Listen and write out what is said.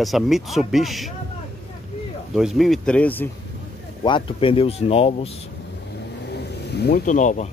Essa Mitsubishi 2013, 4 pneus novos, muito nova.